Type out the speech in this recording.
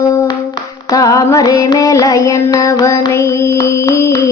தாமரை மேல என்னவனை.